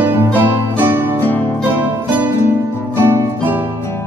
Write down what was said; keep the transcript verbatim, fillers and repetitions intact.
(no speech)